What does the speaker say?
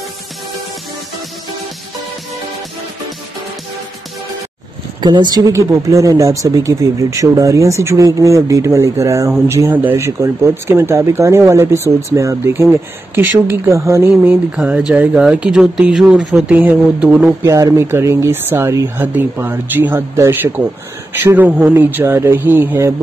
Colors TV की popular and आप सभी की फेवरेट शो उड़ारियां से जुड़ी एक नई अपडेट में लेकर आया हूं। जी हां दर्शकों, रिपोर्ट्स के मुताबिक आने वाले एपिसोड्स में आप देखेंगे कि शो की कहानी में दिखाया जाएगा कि जो तेजू और फतेह हैं वो दोनों प्यार में करेंगे सारी हदें पार। जी हां दर्शकों, शुरू होने जा रही है।